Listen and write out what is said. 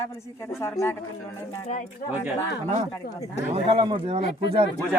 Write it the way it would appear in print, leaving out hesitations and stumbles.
Sir మేక పిల్లలు ఉన్నాయి, ఓకే. అంకాలమ్మ దేవాలయం పూజారి. పూజ.